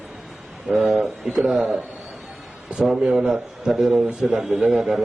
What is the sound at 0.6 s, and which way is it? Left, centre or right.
A man's voice, centre.